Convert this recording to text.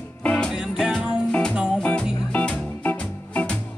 I've been down on my knees.